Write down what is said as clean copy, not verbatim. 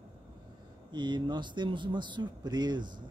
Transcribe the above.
E nós temos uma surpresa.